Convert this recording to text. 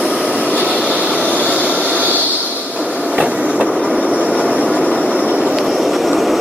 (no speech)